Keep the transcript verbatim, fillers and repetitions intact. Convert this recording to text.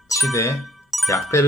치대, 약대를